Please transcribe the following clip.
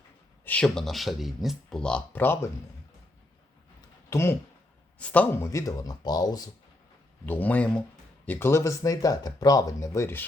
щоб наша рівність була правильною. Тому ставимо відео на паузу, думаємо, і коли ви знайдете правильне вирішення.